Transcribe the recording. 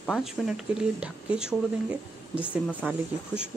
5 minute के लिए ढक के छोड़ देंगे, जिससे मसाले की खुशबू।